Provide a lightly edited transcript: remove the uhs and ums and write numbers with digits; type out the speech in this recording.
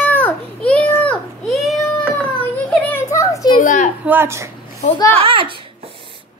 Ew! Ew! You can't even tell it's Hold up. Watch. Hold up. Watch.